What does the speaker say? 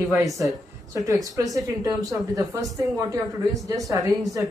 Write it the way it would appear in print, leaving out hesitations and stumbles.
Divisor. So to express it in terms of the first thing what you have to do is just arrange the